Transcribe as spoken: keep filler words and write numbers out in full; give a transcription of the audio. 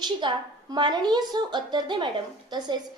शिक्षिका माननीय सौ अत्तर्दे मॅडम तसेच.